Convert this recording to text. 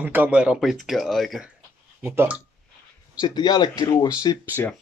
Kamera pitkä aika. Mutta sitten jälkiruuassa sipsiä.